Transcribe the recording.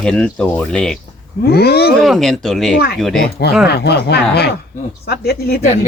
เห็นตัวเลข ยังเห็นตัวเลขอยู่เด้ ห้วย ห้วย ห้วย ห้วย ห้วย ซอสเด็ดอีหลีตัวนี้